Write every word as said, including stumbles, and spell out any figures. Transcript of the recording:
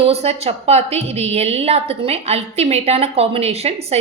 தோசை, சப்பாத்தி இது எல்லாத்துக்குமே அல்டிமேட்டான காம்பினேஷன்.